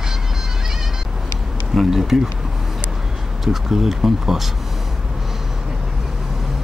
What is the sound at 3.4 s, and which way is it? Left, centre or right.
Speech, centre.